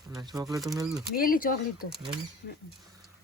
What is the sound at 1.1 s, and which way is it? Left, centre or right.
Speech, left.